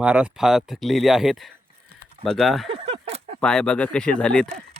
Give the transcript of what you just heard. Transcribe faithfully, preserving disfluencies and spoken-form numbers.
महाराज फार थकलेले आहेत. बघा, पाय बघा कसे झालेत.